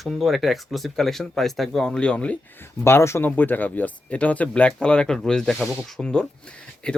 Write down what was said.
সুন্দর একটা exclusive collection, price থাকবে অনলি 1290 টাকা ভিউয়ার্স। এটা হচ্ছে ব্ল্যাক কালার একটা ড্রেস দেখাবো, খুব সুন্দর। এটা।